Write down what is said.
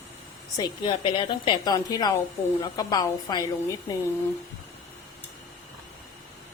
ใส่เกลือไปแล้วตั้งแต่ตอนที่เราปรุงแล้วก็เบาไฟลงนิดนึง